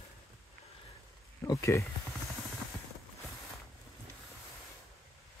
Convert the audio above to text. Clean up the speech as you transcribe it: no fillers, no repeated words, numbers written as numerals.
Okay.